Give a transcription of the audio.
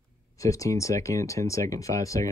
15 second, 10 second, 5 second.